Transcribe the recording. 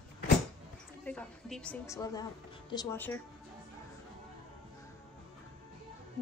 They got deep sinks, love that. Dishwasher.